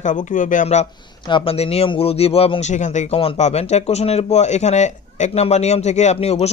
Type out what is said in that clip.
দেখাবো কীভাবে আমরা আপনাদের নিয়মগুলো দিব এবং সেখান থেকে কমন পাবেন। ট্যাগ কোশ্চেনের পর এখানে 1 নাম্বার নিয়ম থেকে আপনি অবশ্যই।